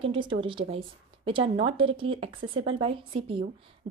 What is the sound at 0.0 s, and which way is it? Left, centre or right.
A woman's voice, right.